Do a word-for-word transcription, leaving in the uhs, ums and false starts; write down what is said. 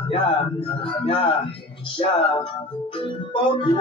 Yeah, yeah, yeah.